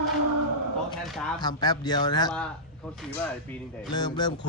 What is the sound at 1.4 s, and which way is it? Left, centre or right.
Speech, centre.